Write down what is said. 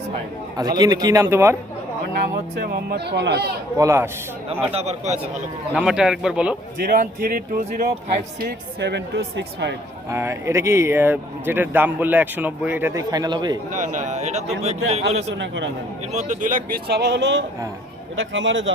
আচ্ছা, কি কি নাম তোমার? আমার নাম হচ্ছে মোহাম্মদ পলাশ। পলাশ। নাম্বারটা আবার কয়েছে ভালো করে। নাম্বারটা আরেকবার বলো। 01320567265। এটা কি যেটার দাম বললে 190, এটাতেই ফাইনাল হবে? না না, এটা তো এর মধ্যে আলোচনা করা যাবে। এর মধ্যে 2 লাখ 20 চাওয়া হলো। হ্যাঁ। এটা খামারে।